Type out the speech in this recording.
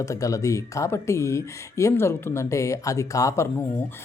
గలది. కాబట్టి ఏం జరుగుతుందంటే అది కాపర్ను